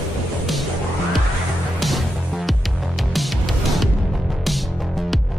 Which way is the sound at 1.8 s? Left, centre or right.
Centre.